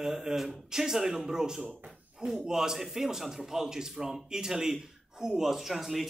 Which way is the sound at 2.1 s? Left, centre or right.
Centre.